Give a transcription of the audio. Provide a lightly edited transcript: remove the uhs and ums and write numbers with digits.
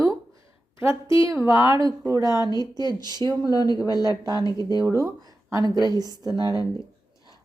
ప్రతి వాడు కూడా నిత్య జీవంలోనికి వెళ్ళటానికి దేవుడు అనుగ్రహిస్తున్నాడండి.